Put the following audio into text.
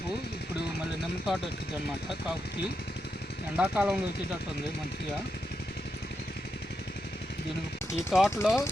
ఇప్పుడు మళ్ళీ నిమ్మ తోట వచ్చింది అనమాట. కాపుకి ఎండాకాలంలో వచ్చేటట్టు ఉంది మంచిగా. దీనికి ఈ తోటలో.